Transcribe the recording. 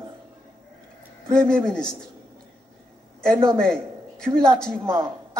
Premier ministre, est nommé cumulativement.